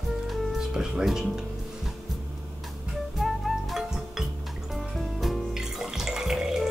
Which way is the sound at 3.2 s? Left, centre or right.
Centre.